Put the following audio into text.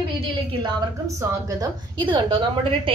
വീഡിയോയിലേക്ക് എല്ലാവർക്കും സ്വാഗതം. ഇത് കണ്ടോ, നമ്മുടെ ഒരു